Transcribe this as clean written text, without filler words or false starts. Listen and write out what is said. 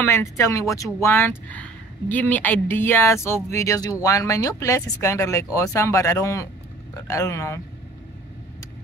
Comment, tell me what you want, give me ideas of videos you want. My new place is kind of like awesome, but I don't know.